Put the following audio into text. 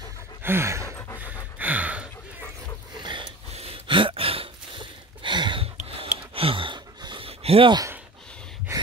Yeah.